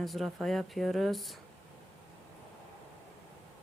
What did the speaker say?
Zürafa yapıyoruz.